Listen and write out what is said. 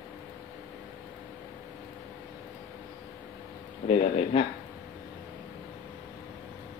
Đây là điểm H.